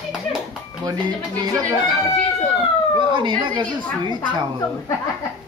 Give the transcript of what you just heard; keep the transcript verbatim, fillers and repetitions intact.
我你你那个搞不清楚。啊，你那个是属于巧合。